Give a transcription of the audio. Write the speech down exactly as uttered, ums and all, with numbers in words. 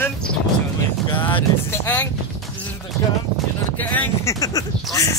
Oh my God, this is Keeng. This is the gang. You know the keeng.